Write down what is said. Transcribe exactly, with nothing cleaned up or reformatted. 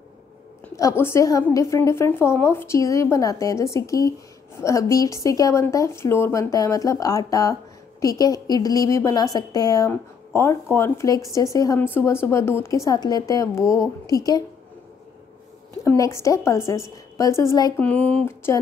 अब उससे हम different different form of चीज़ें भी बनाते हैं, जैसे कि वीट से क्या बनता है, फ्लोर बनता है, मतलब आटा, ठीक है। इडली भी बना सकते हैं हम, और कॉर्नफ्लेक्स जैसे हम सुबह सुबह दूध के साथ लेते हैं वो, ठीक है। अब नेक्स्ट है pulses. Pulses like मूंग, चना।